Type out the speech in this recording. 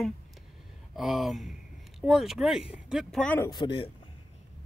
Works great. Good product for that.